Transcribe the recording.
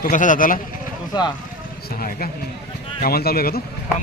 तो कसा जाताला? तो सहा. सहा आहे का? कामाला चालू आहे का तो?